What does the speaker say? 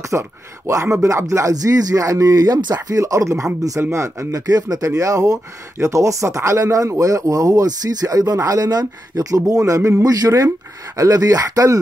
أكثر. وأحمد بن عبد العزيز يعني يمسح فيه الأرض لمحمد بن سلمان، أن كيف نتنياهو يتوسط علنا وهو السيسي أيضا علنا يطلبون من مجرم الذي يحتل.